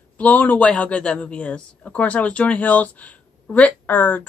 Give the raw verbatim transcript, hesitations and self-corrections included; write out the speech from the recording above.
Blown away how good that movie is. Of course, that was Jonah Hill's writ or.